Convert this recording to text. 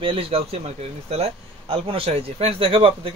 42 গাউসিয়া মার্কেটের নিচতলায় আলপনা শাড়ি। ফ্রেন্ডস, দেখাবো আপনাদেরকে।